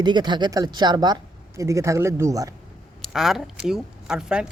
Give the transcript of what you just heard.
এদিকে থাকে তাহলে চারবার, এদিকে থাকলে দুবার। Are you R prime.